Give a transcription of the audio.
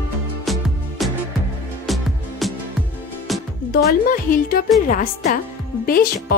দলমা হিলটপের রাস্তা বেশ।